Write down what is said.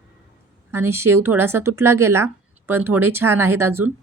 आणि शेव थोडासा तुटला गेला, पण थोडे छान आहेत अजून.